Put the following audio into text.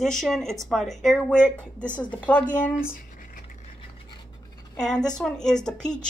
Edition. It's by the Airwick. This is the plugins. And this one is the peach.